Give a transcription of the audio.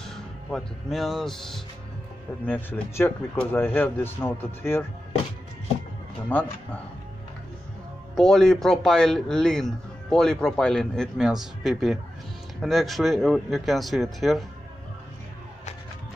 What it means, let me actually check because I have this noted here. Come on. Polypropylene, it means PP. And actually you can see it here.